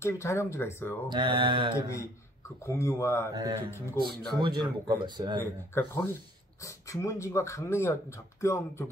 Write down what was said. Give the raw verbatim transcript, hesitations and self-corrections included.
도깨비 촬영지가 있어요. 네. 도깨비 그 공유와 네. 그 김고은이나 주문진은 못 가봤어요. 예. 네. 그러니까 거기 주문진과 강릉의 어떤 접경 쪽.